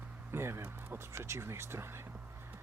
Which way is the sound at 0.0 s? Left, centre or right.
Right.